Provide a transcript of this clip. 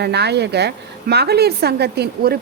நாயக மகளிர் சங்கத்தின்.